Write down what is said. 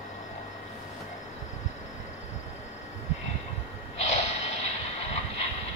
(no speech)